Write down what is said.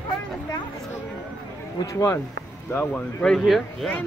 Which one? That one. Right here? Yeah.